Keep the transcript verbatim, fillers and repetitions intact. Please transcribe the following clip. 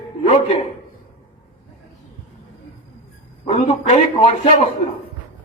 योग्य आहे, परंतु काही वर्षापासून.